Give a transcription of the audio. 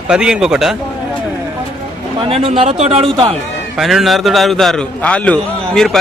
15 ఒకటా? 12.5 తోటి అడుగుతాను. 12.5 తోటి అడుగుతారు వాళ్ళు. మీరు.